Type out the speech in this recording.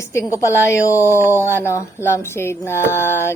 Testing ko pala yung lampshade na.